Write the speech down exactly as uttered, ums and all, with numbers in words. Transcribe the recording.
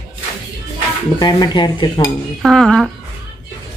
बकाया मैं ठहर के खाऊंगी। हाँ।